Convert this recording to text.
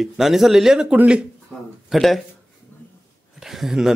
नानी सा ले लिया ना कुंडली? हाँ। खटे।